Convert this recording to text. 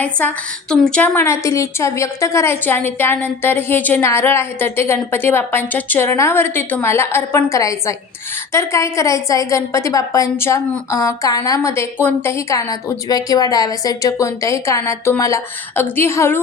तुमच्या मनातील इच्छा व्यक्त करायची आणि त्यानंतर हे जे नारळ आहे तर ते गणपती बाप्पांच्या चरणावरती तुम्हाला अर्पण करायचं आहे. तर काय करायचं आहे, गणपती बाप्पांच्या कानामध्ये, कोणत्याही कानात, उजव्या किंवा डाव्या साईडच्या कोणत्याही कानात तुम्हाला अगदी हळू.